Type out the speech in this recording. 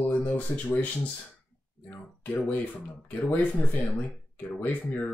In those situations, you know, get away from them. Get away from your family. Get away from your